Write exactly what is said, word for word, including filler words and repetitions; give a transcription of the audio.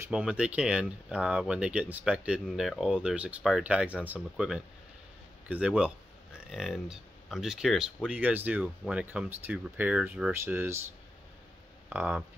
Moment they can uh, when they get inspected and they're, oh, there's expired tags on some equipment, 'cause they will. And I'm just curious, what do you guys do when it comes to repairs versus uh,